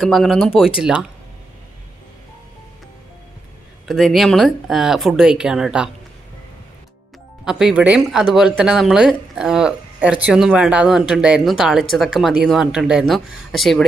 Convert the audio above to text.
അങ്ങനെയൊന്നും പോയിട്ടില്ല. അപ്പോൾ ഇതിനി നമ്മൾ ഫുഡ് കഴിക്കുകയാണ് കേട്ടോ. അപ്പോൾ ഇവിടെയും അതുപോലെ തന്നെ നമ്മൾ ഇറച്ചിയൊന്നും വേണ്ടാന്ന് പറഞ്ഞിട്ടുണ്ടായിരുന്നു, താളിച്ചതൊക്കെ മതിയെന്ന് പറഞ്ഞിട്ടുണ്ടായിരുന്നു. പക്ഷേ ഇവിടെ